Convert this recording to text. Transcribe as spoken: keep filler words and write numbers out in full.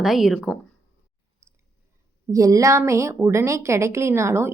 தான் இருக்கும். எல்லாமே உடனே கிடைக்கலினாலும்.